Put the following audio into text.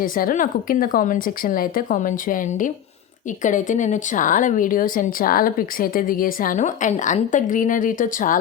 చేశారు? నాకు కింద కామెంట్ సెక్షన్లో అయితే కామెంట్ చేయండి. ఇక్కడైతే నేను చాలా వీడియోస్ అండ్ చాలా పిక్స్ అయితే దిగేశాను. అండ్ అంత గ్రీనరీతో చాలా.